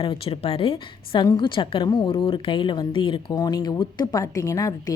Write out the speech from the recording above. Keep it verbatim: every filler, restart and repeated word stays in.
வச்சுருப்பார். சங்கு சக்கரமும் ஒரு ஒரு கையில் வந்து இருக்கும். நீங்கள் உத்து பார்த்தீங்கன்னா அது.